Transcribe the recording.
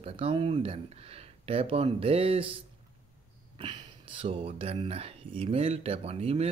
Account, then tap on this. So then email, tap on email.